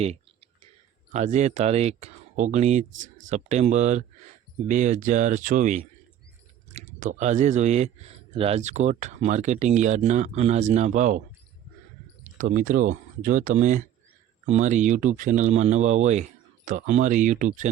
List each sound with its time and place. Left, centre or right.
1.1 s speech: right
2.9 s a sound: right
3.2 s speech: right
12.2 s speech: right